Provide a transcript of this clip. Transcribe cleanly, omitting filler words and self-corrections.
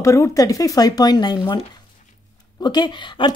அப்போ root 35 5.91. Okay, அடுத்து.